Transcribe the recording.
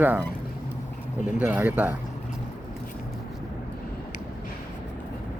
냄새 나겠다.